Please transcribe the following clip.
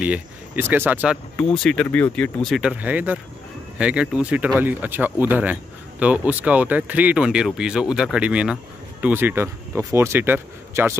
लिए। इसके साथ साथ 2 सीटर भी होती है। 2 सीटर है इधर, है क्या 2 सीटर वाली? अच्छा उधर है, तो उसका होता है 320 रुपीज़। उधर खड़ी हुई है ना 2 सीटर, तो 4 सीटर 400।